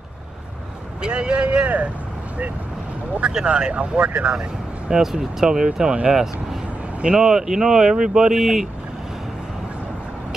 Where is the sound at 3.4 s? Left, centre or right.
Right.